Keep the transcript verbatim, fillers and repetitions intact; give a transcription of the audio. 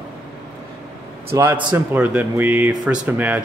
It's a lot simpler than we first imagined.